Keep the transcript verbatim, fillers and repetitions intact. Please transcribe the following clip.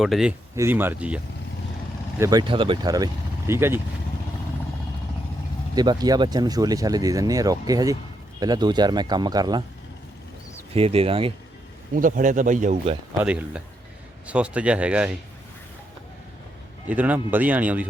ਉੱਡ ਜੇ, ਇਹਦੀ ਮਰਜ਼ੀ ਆ, ਜੇ ਬੈਠਾ ਤਾਂ ਬੈਠਾ ਰਵੇ, ਠੀਕ ਆ ਜੀ। ਤੇ ਬਾਕੀ ਆ ਬੱਚਿਆਂ ਨੂੰ ਛੋਲੇ ਛਾਲੇ ਦੇ ਦਿੰਨੇ ਆ ਰੋਕ ਕੇ ਹਜੇ, ਪਹਿਲਾਂ ਦੋ ਚਾਰ ਮੈਂ ਕੰਮ ਕਰ ਲਾਂ, ਫੇਰ ਦੇ ਦਾਂਗੇ। ਉਹ ਤਾਂ ਫੜਿਆ ਤਾਂ ਬਾਈ ਜਾਊਗਾ। ਆਹ ਦੇਖ ਲੈ, ਸੁਸਤ ਜਿਹਾ ਹੈਗਾ ਇਹ, ਇਧਰ ਨਾ ਵਧੀਆ ਨਹੀਂ ਆਉਂਦੀ।